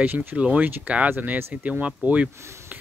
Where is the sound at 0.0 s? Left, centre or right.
Right.